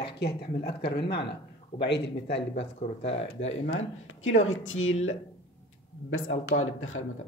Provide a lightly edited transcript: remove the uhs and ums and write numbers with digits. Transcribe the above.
احكيها تحمل أكثر من معنى. وبعيد المثال اللي بذكره دائما، quelle heure est-il؟ بسأل طالب دخل.